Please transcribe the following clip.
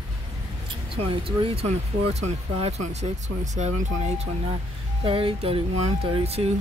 23, 24, 25, 26, 27, 28, 29, 30, 31, 32,